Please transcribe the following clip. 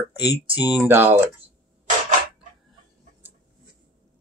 $18.